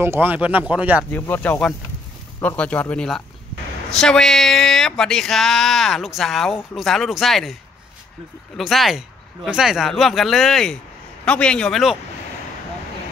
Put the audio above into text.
ส่งของให้เพิ่นนำ ขออนุญาตยืมรถเจ้าก่อน รถก็จอดไว้นี่ละ ชเวบ สวัสดีค่ะ ลูกสาว ลูกสาวหรือลูกชายนี่ ลูกชาย ลูกชายสาว ร่วมกันเลย น้องเพลงอยู่ไหมลูก